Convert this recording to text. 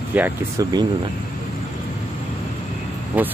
Que é aqui subindo, né? Vou